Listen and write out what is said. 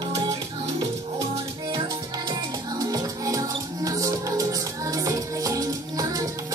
(no speech)